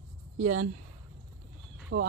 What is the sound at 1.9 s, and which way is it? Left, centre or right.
Speech, right.